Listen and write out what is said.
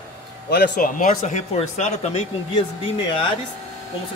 Olha só, morsa reforçada também com guias lineares, como você